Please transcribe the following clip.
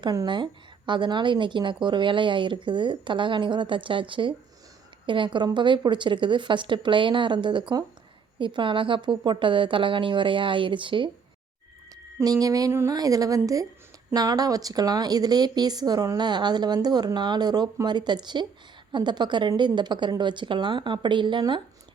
பண்ணேன். அதனால் இன்றைக்கி எனக்கு ஒரு வேலையாகிருக்குது. தலகாணி உரை தைச்சாச்சு. எனக்கு ரொம்பவே பிடிச்சிருக்குது. ஃபஸ்ட்டு ப்ளெயினாக இருந்ததுக்கும் இப்போ அழகாக பூ போட்டது தலகாணி உரையாக ஆயிடுச்சு. நீங்கள் வேணும்னா இதில் வந்து நாடாக வச்சுக்கலாம். இதுலேயே பீஸ் வரும்ல, அதில் வந்து ஒரு 4 ரோப் மாதிரி தைச்சி அந்த பக்கம் 2 இந்த பக்கம் 2 வச்சுக்கலாம். அப்படி இல்லைன்னா.